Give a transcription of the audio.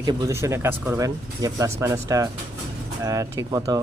বুঝে শুনে কাজ করবেন যে প্লাস মাইনাসটা ঠিক মতো।